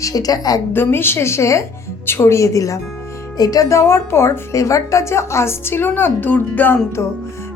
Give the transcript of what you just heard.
সেটা একদমই শেষে ছড়িয়ে দিলাম। এটা দেওয়ার পর ফ্লেভারটা যা আসছিল না, দুর্দান্ত।